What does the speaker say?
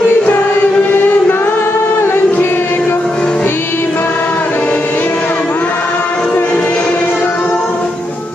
Witajmy maleńkiego i Maryję Matkę Jego.